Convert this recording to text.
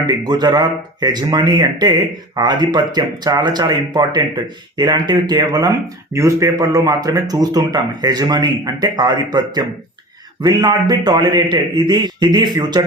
గుజరాత్ హెజిమనీ అంటే ఆధిపత్యం, చాలా చాలా ఇంపార్టెంట్. ఇలాంటివి కేవలం న్యూస్ పేపర్లో మాత్రమే చూస్తుంటాం. హెజిమనీ అంటే ఆధిపత్యం. Will not be tolerated, ఇది ఫ్యూచర్.